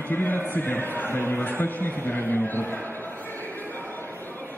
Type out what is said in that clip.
Екатерина Циберт, Дальневосточный федеральный округ.